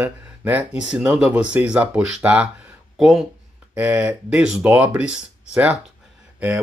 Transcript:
né? Ensinando a vocês a apostar com desdobres, certo?